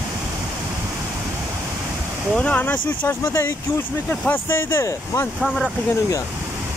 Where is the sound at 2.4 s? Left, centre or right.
Left.